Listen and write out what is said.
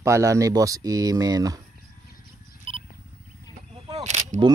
Pala ni Boss Ime, no.